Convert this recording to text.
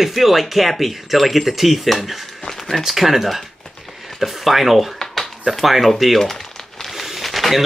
I feel like Cappy until I get the teeth in. That's kind of the final deal. In the